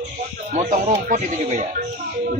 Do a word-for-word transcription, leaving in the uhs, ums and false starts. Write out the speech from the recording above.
Motong rumput itu juga ya.